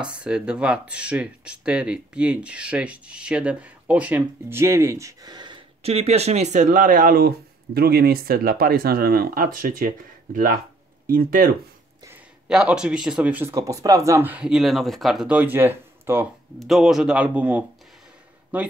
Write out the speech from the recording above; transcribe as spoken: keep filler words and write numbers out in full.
Raz, dwa, trzy, cztery, pięć, sześć, siedem, osiem, dziewięć. Czyli pierwsze miejsce dla Realu, drugie miejsce dla Paris Saint-Germain, a trzecie dla Interu. Ja oczywiście sobie wszystko posprawdzam, ile nowych kart dojdzie, to dołożę do albumu. No i